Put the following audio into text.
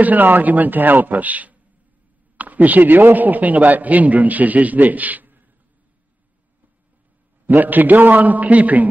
Here's an argument to help us. You see, the awful thing about hindrances is this, that to go on keeping